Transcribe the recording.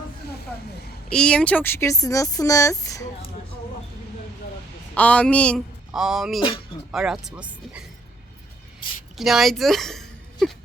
İyiyim çok şükür, siz nasılsınız? Amin. Amin. Aratmasın. Günaydın.